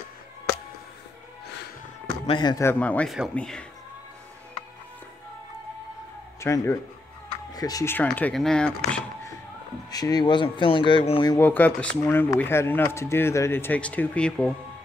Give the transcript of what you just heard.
Might have to have my wife help me. Trying to do it because she's trying to take a nap. She wasn't feeling good when we woke up this morning, but we had enough to do that it takes two people.